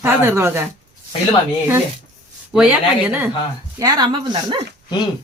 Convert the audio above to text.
ಸಾಗರದೊಳಗ? ಇಲ್ಲ ಮಾಮಿ, ಇಲ್ಲಿ. ಒಯ್ಯಾಕ ಬಂದೇನ? ಹಾ. ಯಾರ ಅಮ್ಮ ಬಂದಾರನ? ಹ್ಮ್.